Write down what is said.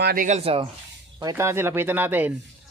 Mga decals oh. Pakita natin, lapitan natin.